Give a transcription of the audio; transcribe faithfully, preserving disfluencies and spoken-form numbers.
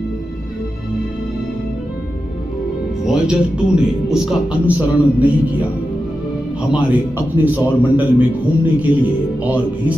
Voyager to ने उसका अनुसरण नहीं किया। हमारे अपने सौर मंडल में घूमने के लिए और भी।